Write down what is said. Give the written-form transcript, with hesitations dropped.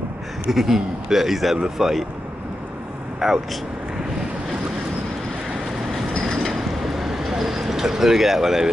Look, he's having a fight. Ouch. Look at that one over